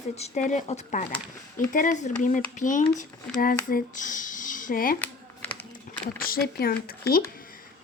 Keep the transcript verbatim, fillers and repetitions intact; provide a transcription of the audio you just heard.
Razy cztery odpada. I teraz zrobimy pięć razy trzy, po trzy piątki.